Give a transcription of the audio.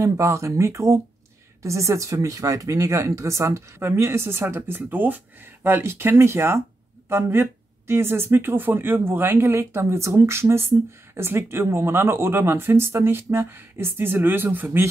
Mitnehmbare Mikro. Das ist jetzt für mich weit weniger interessant. Bei mir ist es halt ein bisschen doof, weil ich kenne mich ja. Dann wird dieses Mikrofon irgendwo reingelegt, dann wird's rumgeschmissen, es liegt irgendwo umeinander oder man findet's dann nicht mehr. Ist diese Lösung für mich.